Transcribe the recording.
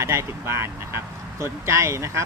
ได้ถึงบ้านนะครับ สนใจนะครับ